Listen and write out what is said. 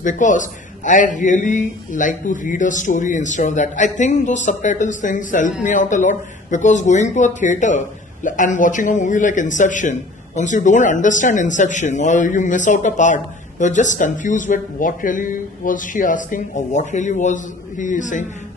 Because I really like to read a story instead of that. I think those subtitles things help me out a lot, because going to a theater and watching a movie like Inception, once you don't understand Inception or you miss out a part, you're just confused with what really was she asking or what really was he saying.